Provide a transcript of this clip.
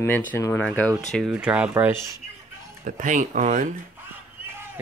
Mention when I go to dry brush the paint on.